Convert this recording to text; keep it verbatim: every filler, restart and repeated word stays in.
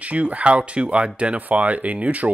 You how to identify a neutral.